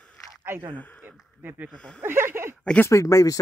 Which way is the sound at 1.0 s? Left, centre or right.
Right.